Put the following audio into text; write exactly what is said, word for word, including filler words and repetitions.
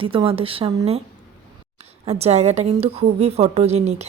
তোমাদের সামনে। আর জায়গাটা কিন্তু খুবই ফটোজেনিক।